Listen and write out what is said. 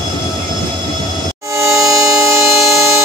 (no speech)